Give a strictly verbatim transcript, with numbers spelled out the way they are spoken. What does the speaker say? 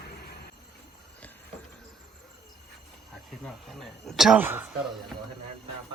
ચાલ.